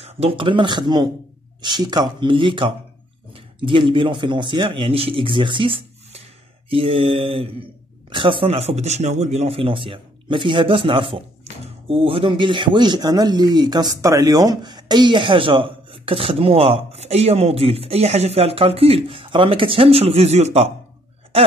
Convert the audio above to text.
Donc قبل ما نخدموا شي cas من les cas ديال ال bilan financier، يعني شي exercice، خاصنا نعرفوا بعدا شنو هو ال bilan financier. ما فيها باس نعرفوا. وهادو من بين الحوايج أنا اللي كنسطر عليهم. اي حاجة كتخدموها في اي module، في اي حاجة فيها ال calcul، راه ما كتهمش ال résultat.